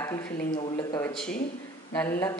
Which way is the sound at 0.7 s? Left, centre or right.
Centre.